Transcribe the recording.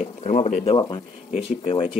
ઘરમાં પડેલી દવા પણ એસિડ કહેવાય છે.